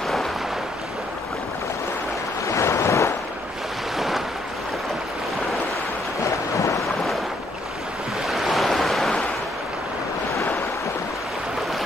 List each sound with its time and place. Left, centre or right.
0.0 s boat: centre
2.4 s waves: left
6.5 s a sound: left
8.3 s waves: centre